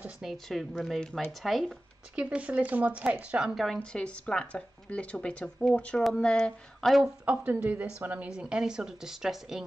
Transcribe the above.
Just need to remove my tape. To give this a little more texture, I'm going to splat a little bit of water on there. I often do this when I'm using any sort of distress ink.